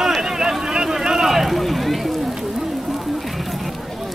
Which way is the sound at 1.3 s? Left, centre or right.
Centre.